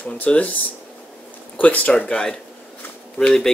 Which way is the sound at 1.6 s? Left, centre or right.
Left.